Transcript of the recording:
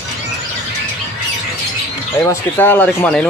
Ayo Mas, kita lari kemana ini?